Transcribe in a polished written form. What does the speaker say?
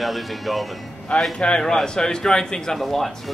Now lives in Goulburn. Okay, right. So he's growing things under lights.